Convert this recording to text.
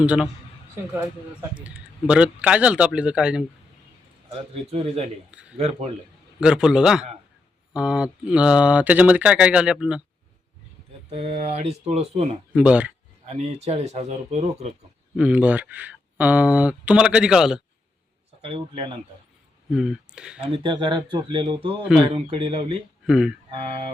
तुमचं नाव? शंकर हरिश्चंद्र साठे. बरं, काय झालं होतं आपल्या इथं काय नेमकं? रात्री चोरी झाली, घर फोडलं. घर फुललं का? हा. त्याच्यामध्ये काय काय झाले आपलं? त्यात 2.5 तोळं सोनं आणि 40,000 रुपये रोख रक्कम. बरं, तुम्हाला कधी कळालं? सकाळी उठल्यानंतर. आम्ही त्या घरात झोपलेलो होतो, बाहेरून कडी लावली.